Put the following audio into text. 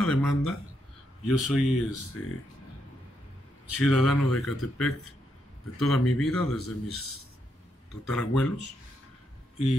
Demanda. Yo soy ciudadano de Ecatepec de toda mi vida, desde mis tatarabuelos, y